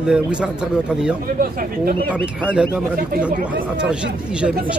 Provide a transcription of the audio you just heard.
وزارة التربية الوطنية، ومن طبيعة الحال هذا ما غادي يكون عنده واحد الأثر جد إيجابي.